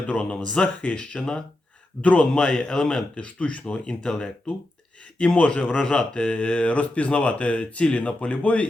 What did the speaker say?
Дроном захищена. Дрон має елементи штучного інтелекту і може вражати, розпізнавати цілі на полі бою.